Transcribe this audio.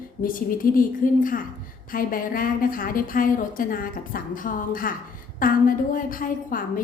มีชีวิตที่ดีขึ้นค่ะไพ่ใบแรกนะคะ ได้ไพ่รจนากับสังทองค่ะ ตามมาด้วยไพ่ความไม่